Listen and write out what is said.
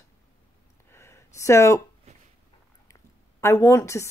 So I want to